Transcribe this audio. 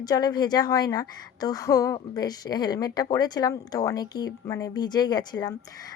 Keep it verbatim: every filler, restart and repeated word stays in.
জলে ভেজা হয় না, তো বেশ হেলমেটটা পরেছিলাম, তো অনেকই মানে ভিজেই গেছিলাম।